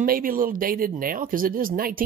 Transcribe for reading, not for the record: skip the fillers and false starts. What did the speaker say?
Maybe a little dated now because it is